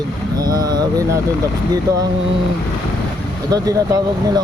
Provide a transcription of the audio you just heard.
Uwi natin. Tapos dito ang ito tinatawag nila.